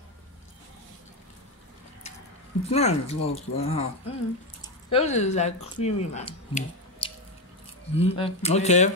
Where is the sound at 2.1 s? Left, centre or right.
Centre.